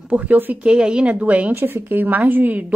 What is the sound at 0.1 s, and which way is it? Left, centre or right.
Speech, right.